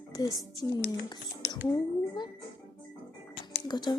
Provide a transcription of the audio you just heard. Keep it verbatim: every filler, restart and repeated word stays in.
Testing Straw. Gotowe.